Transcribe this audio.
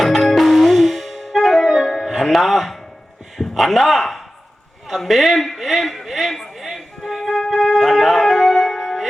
அண்ணா, அண்ணா. தம்பி. அண்ணா.